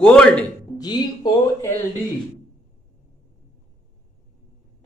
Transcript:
Gold, GOLD।